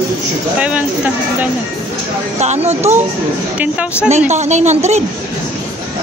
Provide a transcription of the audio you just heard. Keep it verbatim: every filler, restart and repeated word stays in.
Five hundred dollar. Ta ano to? Ten thousand eh. nine hundred.